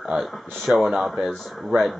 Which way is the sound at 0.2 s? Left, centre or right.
Centre.